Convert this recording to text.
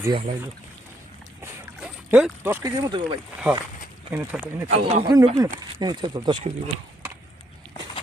হালাইলো। 10 কেজির মতো ভাই। হ্যাঁ, এনে থাকো, এনে থাকো, এনে থাকো, 10 কেজি।